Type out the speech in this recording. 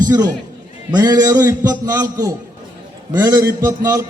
ಪುರುಷರು, ಮಹಿಳೆಯರು 24, ಮಹಿಳೆಯರು 24.